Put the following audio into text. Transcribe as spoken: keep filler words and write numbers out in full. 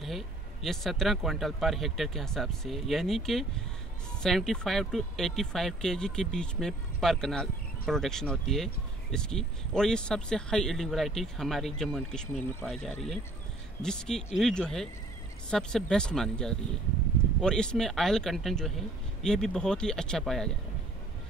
है ये सत्रह quintal per hectare के हिसाब से, यानी कि पचहत्तर टू पचासी के जी के बीच में पर कनाल प्रोडक्शन होती है इसकी। और ये सबसे high yielding variety हमारी जम्मू एंड कश्मीर में पाई जा रही है, जिसकी यील्ड जो है सबसे बेस्ट मानी जा रही है। और इसमें ऑयल कंटेंट जो है ये भी बहुत ही अच्छा पाया जा रहा है।